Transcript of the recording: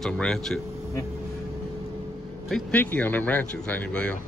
Some ratchet. Yeah. He's picky on them ratchets, ain't he, Bill?